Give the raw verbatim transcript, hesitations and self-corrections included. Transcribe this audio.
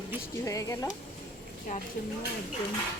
বৃষ্টি হয়ে গেল, তার জন্য একদম।